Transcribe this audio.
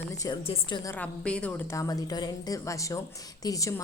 ഒന്ന് ജസ്റ്റ് ഒന്ന് റബ്ബ് ചെയ്ത് കൊടുത്താൽ മതി കേട്ടോ. രണ്ട് വശവും തിരിച്ചും.